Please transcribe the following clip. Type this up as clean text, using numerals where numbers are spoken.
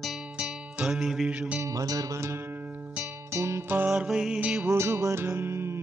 பனி விழும் மலர்வனம் உன் பார்வை ஒருவரம்.